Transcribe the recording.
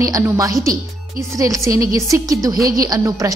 ಅನ್ನೋ ಮಾಹಿತಿ ಇಸ್ರೇಲ್ ಸೇನೆಗೆ ಸಿಕ್ಕಿದ್ದು ಹೇಗೆ ಅನ್ನೋ ಪ್ರಶ್ನೆ.